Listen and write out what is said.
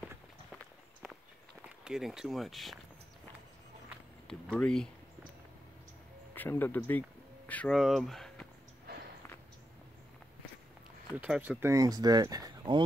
Getting too much debris. Trimmed up the big shrub. The types of things that only